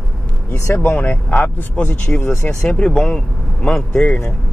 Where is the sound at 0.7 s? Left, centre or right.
Left.